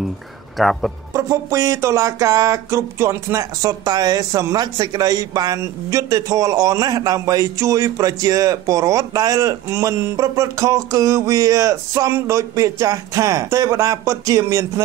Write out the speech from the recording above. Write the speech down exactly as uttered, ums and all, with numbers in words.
ការពិត។ ប្រភពពីតុលាការគ្រប់ជាន់ថ្នាក់សុទ្ធតែសម្រេចសេចក្តីបានយុត្តិធម៌ល្អណាស់ ដើម្បីជួយប្រជាពលរដ្ឋដែលមិនប្រព្រឹត្តខុស គឺវាសមដូចពាក្យចាស់ថា ទេវតាពិតជាមានភ្នែក។